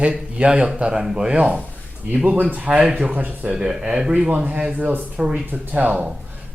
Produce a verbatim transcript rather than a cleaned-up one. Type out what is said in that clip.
that 이하였다라는 거예요. 이 부분 잘 기억하셨어야 돼요. Everyone has a story to tell.